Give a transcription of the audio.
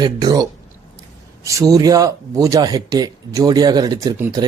Retro. Surya Pooja Hegde ஜோடியாக நடித்திருக்கும்.